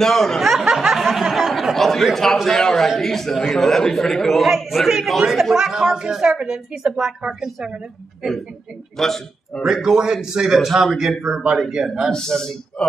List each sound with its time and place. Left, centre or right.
0.0 s a man's voice: centre
0.4 s snicker: centre
0.8 s a sound: centre
2.1 s a man's voice: centre
8.9 s a man's voice: centre
9.6 s a man's voice: centre
12.1 s a man's voice: centre